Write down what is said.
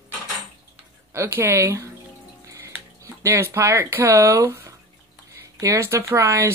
Okay. There's Pirate Cove. Here's the prize.